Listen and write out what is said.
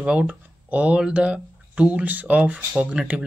About all the tools of cognitive.